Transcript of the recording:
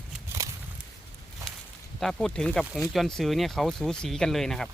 ถ้าพูดถึงกับหงจวนซือเนี่ยเขาสูสีกันเลยนะครับ